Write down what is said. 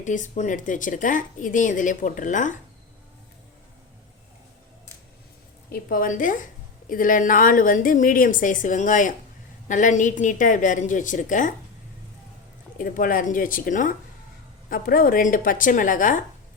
Teaspoon எடுத்து வச்சுருக்கேன். இதையும் இதிலே போட்டுடலாம். இப்போ வந்து இதில் 4 வந்து மீடியம் சைஸ் வெங்காயம் நல்லா நீட்டாக இப்படி அரிஞ்சு வச்சுருக்கேன். இது போல் அரிஞ்சு வச்சுக்கணும். அப்புறம் ஒரு 2 பச்சை மிளகாய்.